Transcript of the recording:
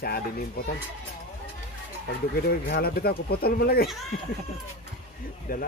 Siya din yung putol. Pag dugi-dugi halap ito, ako putol mo lagi. Dala.